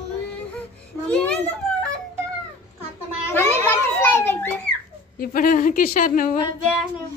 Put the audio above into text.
ఇప్పుడు కిషోర్ నువ్వు.